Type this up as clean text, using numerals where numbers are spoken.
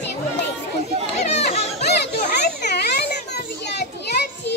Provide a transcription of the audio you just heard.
يرى البعض أن عالم الرياضيات.